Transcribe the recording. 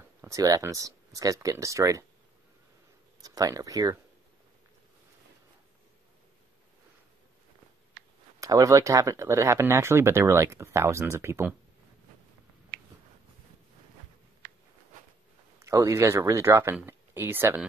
Let's see what happens. This guy's getting destroyed. It's fighting over here. I would have liked to let it happen naturally, but there were like thousands of people. Oh, these guys are really dropping. 87.